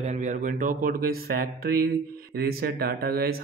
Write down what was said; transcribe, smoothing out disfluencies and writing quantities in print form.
And we are going to talk about guys factory reset data guys.